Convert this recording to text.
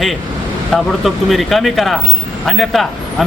आहे, ताबडतोब तुम्ही रिकामी करा, अन्यथा.